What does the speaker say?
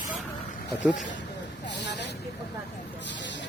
А тут?